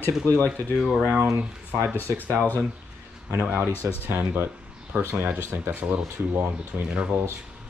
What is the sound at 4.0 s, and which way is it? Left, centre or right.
Speech, right.